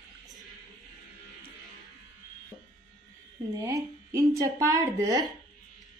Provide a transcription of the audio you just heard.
ಇಂಚ ಪಾಡ್ದು.